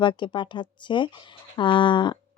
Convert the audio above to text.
বাবাকে পাঠাচ্ছে।